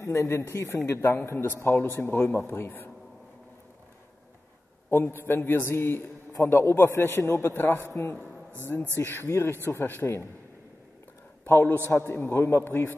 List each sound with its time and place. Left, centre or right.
0.0 s a man's voice: left
4.8 s a man's voice: left
11.4 s a man's voice: left